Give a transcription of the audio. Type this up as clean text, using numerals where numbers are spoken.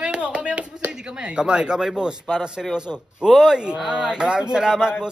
Kamay mo, kamay mo si Boss Ready, kamay. Kamay, kamay, boss. Para seryoso. Uy! Maraming salamat, boss.